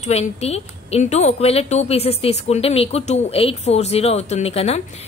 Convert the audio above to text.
20 into ఒకవేళ 2 pieces తీసుకుంటే మీకు 2840 అవుతుంది కదా.